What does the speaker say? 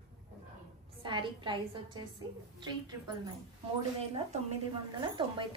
Sari price వచ్చేసి 3999, 3999.